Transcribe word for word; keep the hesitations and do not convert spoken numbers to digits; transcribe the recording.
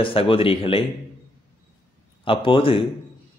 சகோதரிகளே, அப்போது.